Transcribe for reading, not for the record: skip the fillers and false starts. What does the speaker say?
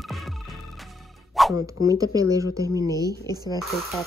Pronto, com muita peleja eu terminei. Esse vai ser o